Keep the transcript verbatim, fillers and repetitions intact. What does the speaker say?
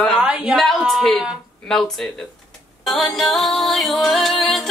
Melted. Melted. I know you're worth.